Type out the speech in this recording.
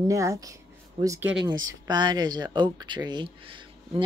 Neck was getting as fat as an oak tree.